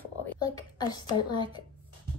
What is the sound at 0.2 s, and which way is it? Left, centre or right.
Whispering, centre.